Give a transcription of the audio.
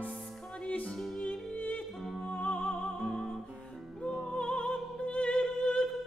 すかにしみた。飲んでる。